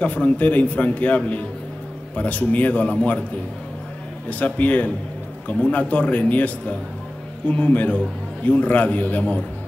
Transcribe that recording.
Frontera infranqueable para su miedo a la muerte. Esa piel como una torre enhiesta, un número y un radio de amor.